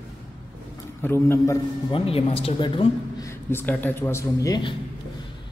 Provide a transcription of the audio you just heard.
Room number 1, ये master bedroom जिसका attach washroom ये।